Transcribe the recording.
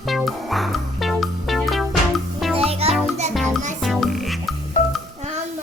내가 혼자 다 마십니다.